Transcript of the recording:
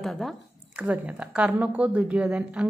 കൃതജ്ഞത. കർണക്കോ ദുര്യോധൻ.